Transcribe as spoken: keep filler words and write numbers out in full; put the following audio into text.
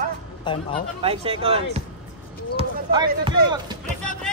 Time out. Five seconds. Five to shoot.